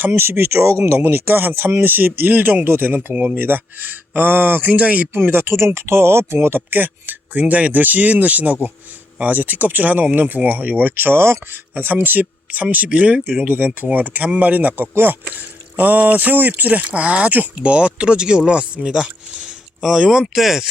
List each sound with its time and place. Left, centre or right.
0.1 s speech: right
4.8 s speech: right
5.1 s speech: right
12.9 s speech: right
13.5 s speech: right
14.9 s speech: right
15.8 s speech: right; by 20.7 s centre